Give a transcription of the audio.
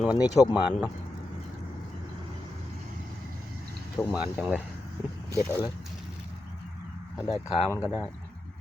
วันนี้โชคหมานเนาะ โชคหมานจังเลย เด็ดเอาเลย ถ้าได้ขามันก็ได้